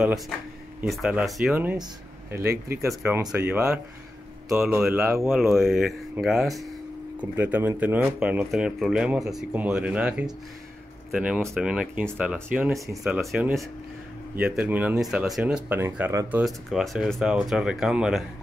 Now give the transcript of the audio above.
Todas las instalaciones eléctricas que vamos a llevar, todo lo del agua, lo de gas, completamente nuevo para no tener problemas, así como drenajes. Tenemos también aquí instalaciones, ya terminando instalaciones para enjarrar todo esto que va a ser esta otra recámara.